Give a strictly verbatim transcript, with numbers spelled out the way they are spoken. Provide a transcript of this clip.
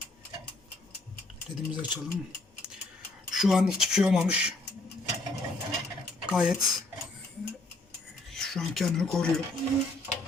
Ledimizi açalım. Şu an hiçbir şey olmamış. Gayet şu an kendini koruyor.